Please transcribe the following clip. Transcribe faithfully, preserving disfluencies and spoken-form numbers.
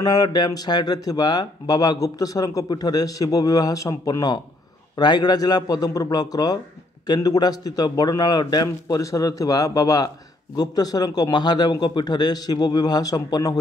Badanala dam ସାଇଡ୍ରେ ଥିବା ବାବା ଗୁପ୍ତେଶ୍ୱରଙ୍କ ପୀଠରେ ଶିବ ବିବାହ ସମ୍ପନ୍ନ। ରାୟଗଡ଼ା ଜିଲ୍ଲା ପଦମପୁର ବ୍ଲକର କେନ୍ଦୁଗୁଡ଼ା ସ୍ଥିତ ବଡ଼ନାଳ ଡ୍ୟାମ୍ ପରିସରରେ ଥିବା ବାବା ଗୁପ୍ତେଶ୍ୱରଙ୍କ ମହାଦେବଙ୍କ ପୀଠରେ ଶିବ ବିବାହ ସମ୍ପନ୍ନ।